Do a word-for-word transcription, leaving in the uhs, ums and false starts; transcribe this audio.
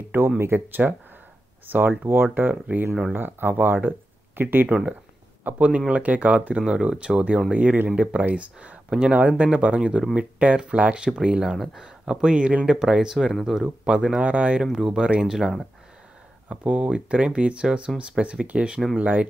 ഏറ്റവും മികച്ച salt water റീലിനുള്ള award കിട്ടിയിട്ടുണ്ട്. അപ്പോൾ നിങ്ങളൊക്കെ കാത്തിരുന്ന ഒരു ചോദ്യമുണ്ട്, ഈ റീലിന്റെ പ്രൈസ്. അപ്പോൾ ഞാൻ ആദ്യം തന്നെ പറഞ്ഞു, ഇതൊരു mid tyre flagship റീലാണ്. അപ്പോൾ ഈ റീലിന്റെ പ്രൈസ് വരുന്നത് ഒരു പതിനാറായിരം രൂപ റേഞ്ചിലാണ്. അപ്പോൾ ഇത്രയും ഫീച്ചേഴ്സും സ്പെസിഫിക്കേഷനും ലൈറ്റ്.